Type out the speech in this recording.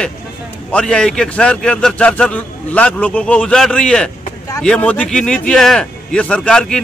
और यह एक एक शहर के अंदर 4-4 लाख लोगों को उजाड़ रही है। ये मोदी की नीति है, ये सरकार की।